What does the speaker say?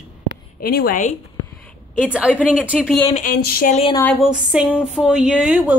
Anyway, it's opening at 2 p.m. and Shelley and I will sing for you. We'll